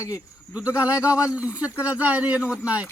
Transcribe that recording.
दूध घालाय गावात शेतकऱ्याला जायला येणं होत नाही.